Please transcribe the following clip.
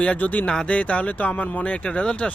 যদি না দেয় তাহলে তো আমার মনে একটা রেজাল্ট।